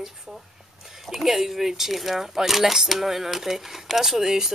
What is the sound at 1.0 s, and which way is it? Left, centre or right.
Speech, centre.